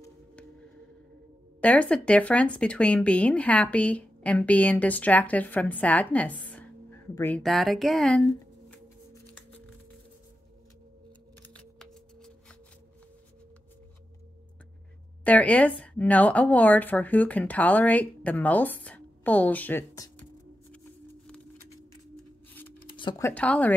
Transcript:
There's a difference between being happy and being distracted from sadness. Read that again. There is no award for who can tolerate the most bullshit. So quit tolerating.